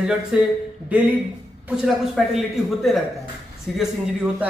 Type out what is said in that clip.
से डेली कुछ ना कुछ फैटेलिटी होते रहता है, सीरियस इंजरी होता।